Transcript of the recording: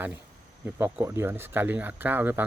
Ni pokok dio ni sekali nge aka ore panggil.